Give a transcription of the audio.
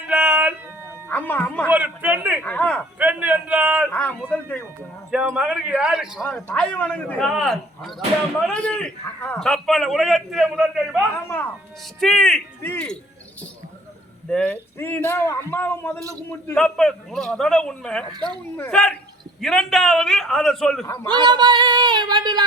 என்றால் அம்மா அம்மா. ஒரு பெண்ணு. பெண் என்றால் முதல் தெய்வம். என் மகனுக்கு யாரு? தாய் வணங்குது. நான். என் மனைவி. தப்பல உலகத்திலே முதல் தெய்வம். ஆமா. ஸ்ரீ. ஸ்ரீ. ஸ்ரீனா அம்மாவை முதல்ல கும்பிட்டு. தப்ப அதோட உண்மை. அதான் உண்மை. சரி, இரண்டாவது அதை சொல்லு. ஆமா.